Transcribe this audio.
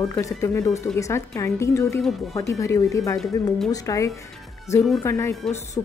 कर सकते हो अपने दोस्तों के साथ। कैंटीन जो थी वो बहुत ही भरी हुई थी। By the way momos try ज़रूर करना, it was.